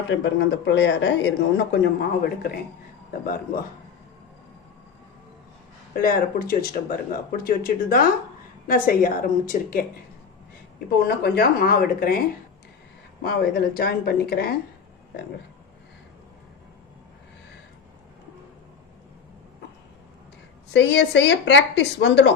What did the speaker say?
பாருங்க அந்த பிள்ளையாரை. இருங்க, இன்னும் கொஞ்சம் மாவு எடுக்கிறேன். இதை பாருங்க, பிள்ளையாரை பிடிச்சி வச்சுட்டேன் பாருங்க. பிடிச்சி வச்சுட்டு தான் நான் செய்ய ஆரம்பிச்சிருக்கேன். இப்போ இன்னும் கொஞ்சம் மாவு எடுக்கிறேன். மாவு இதில் ஜாயின் பண்ணிக்கிறேன். பாருங்க. செய்ய செய்ய ப்ராக்டிஸ் வந்துடும்.